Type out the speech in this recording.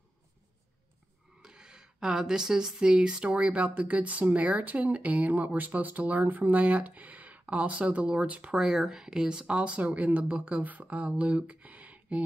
This is the story about the Good Samaritan and what we're supposed to learn from that. Also, the Lord's Prayer is also in the book of Luke.